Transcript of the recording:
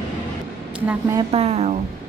รักแม่เปล่า